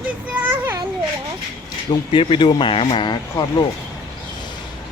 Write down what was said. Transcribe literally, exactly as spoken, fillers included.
ไปซื้ออาหารอยู่เหรอ ลุงเปียกไปดูหมาหมาคลอดลูก